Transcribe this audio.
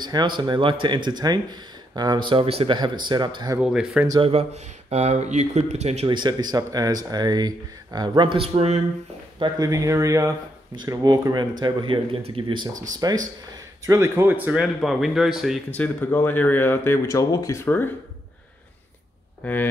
House and they like to entertain. So obviously they have it set up to have all their friends over. You could potentially set this up as a rumpus room, back living area. I'm just going to walk around the table here again to give you a sense of space. It's really cool. It's surrounded by windows, so you can see the pergola area out there, which I'll walk you through.